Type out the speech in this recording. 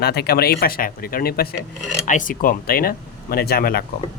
না থেকে আমরা এই পাশে আয় করি, কারণ এই পাশে আইসি কম, তাই না? মানে ঝামেলা কম।